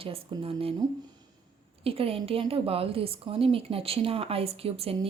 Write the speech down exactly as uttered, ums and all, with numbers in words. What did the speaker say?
చేసుకున్నాను నేను. ఇక్కడ ఏంటి అంటే ఒక బౌల్ తీసుకొని మీకు నచ్చిన ఐస్ క్యూబ్స్ ఎన్ని.